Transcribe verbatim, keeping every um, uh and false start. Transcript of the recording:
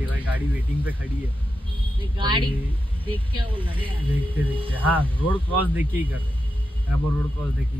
भाई, गाड़ी वेटिंग पे खड़ी है। गाड़ी देख के बोल रहे हैं। देखते देखते, हाँ, रोड क्रॉस देख के ही कर रहे हैं। वो रोड क्रॉस देख।